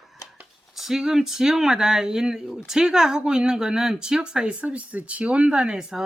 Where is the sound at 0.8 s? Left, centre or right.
Centre.